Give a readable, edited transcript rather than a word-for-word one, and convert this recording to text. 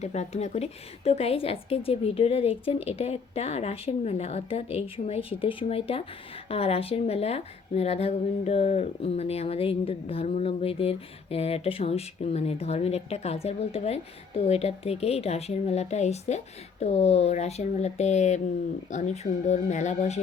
প্রার্থনা করি। তো গাইজ, আজকে যে ভিডিওটা দেখছেন এটা একটা রাসের মেলা, অর্থাৎ এই সময় শীতের সময়টা রাসের মেলা, রাধা গোবিন্দ মানে আমাদের হিন্দু ধর্মাবলম্বীদের একটা মানে ধর্মের একটা কালচার বলতে পারেন। তো এটার থেকেই রাসের মেলাটা এসছে। তো রাসের মেলাতে অনেক সুন্দর মেলা বসে।